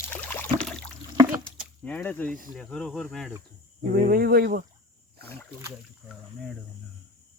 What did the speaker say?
मॅडच दिसले खरोखर मॅड. इव इव इव. मेड.